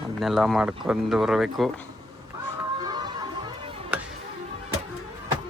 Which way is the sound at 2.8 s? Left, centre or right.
Centre.